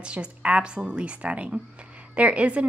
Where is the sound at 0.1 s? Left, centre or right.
Right.